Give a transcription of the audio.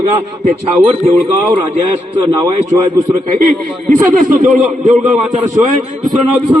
बघा, त्याच्यावर देऊळगाव राजाचं नाव आहे, शिवाय दुसरं काही दिसतच नाही. देऊळगाव आचाराशिवाय दुसरं नाव दिसत.